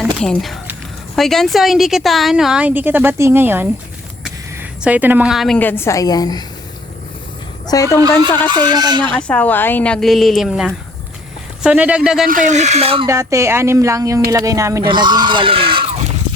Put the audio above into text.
Hen. Hoy Ganso, hindi kita ano ah, hindi kita bati ngayon. So ito na mga aming gansa, ayan. So itong gansa kasi yung kanyang asawa ay naglililim na. So nadagdagan pa yung itlog. Dati anim lang yung nilagay namin doon, naging walo na.